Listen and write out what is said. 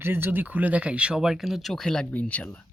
Dress যদি খুলে দেখাই সবার কিন্তু চোখে লাগবে ইনশাল্লাহ।